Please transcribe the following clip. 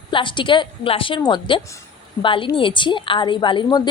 প্লাস্টিকের গ্লাসের মধ্যে বালি নিয়েছি, আর এই বালির মধ্যে।